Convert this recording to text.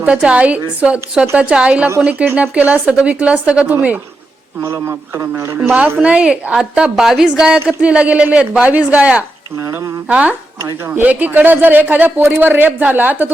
स्वतःच्या आईला कोणी किडनॅप केलं असतं तर विकलं असतं का तुम्ही? मला माफ करा मॅडम. माफ नाही. आता 22 गाया कतलीला गेलेले आहेत, 22 गाया. मॅडम. हा. ऐका ना. एकीकडे जर एखाद्या पोरीवर रेप झाला तर.